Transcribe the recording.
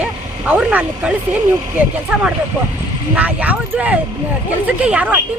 ಅವ್ರನ್ನ ಅಲ್ಲಿ ಕಳಿಸಿ ನೀವು ಕೆಲಸ ಮಾಡಬೇಕು. ನಾ ಯಾವುದೇ ಕೆಲಸಕ್ಕೆ ಯಾರು ಅಡ್ಡಿ.